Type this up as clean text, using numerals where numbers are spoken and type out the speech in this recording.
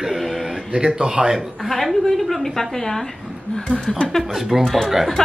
Jaket H&M. H&M juga ini belum dipakai ya. Masih belum pakai.